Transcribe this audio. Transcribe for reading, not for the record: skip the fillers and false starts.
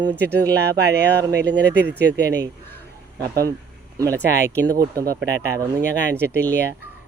വെച്ചിട്ടുള്ള ആ പഴയ ഓർമ്മയിൽ ഇങ്ങനെ തിരിച്ചു വെക്കുകയാണേ. അപ്പം നമ്മളെ ചായക്കിന്ന് പുട്ടും പപ്പടാട്ടാ, അതൊന്നും ഞാൻ കാണിച്ചിട്ടില്ല.